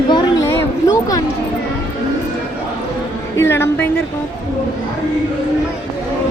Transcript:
பாருங்களேன் எவ்வளோ காஞ்சி. இதில் நம்ம எங்கே இருக்கோம்?